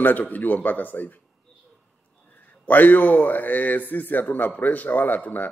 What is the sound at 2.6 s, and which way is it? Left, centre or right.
A man's voice, left.